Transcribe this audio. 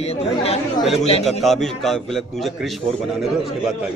पहले मुझे क्रिश 4 बनाने दो, उसके बाद।